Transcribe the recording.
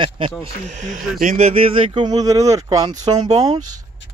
São 5 tiros em Ainda dizem que os moderadores, quando são bons,